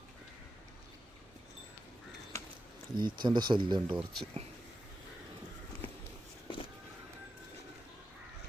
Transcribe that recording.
ഈച്ചന്റെ ശല്യമുണ്ട് കുറച്ച്.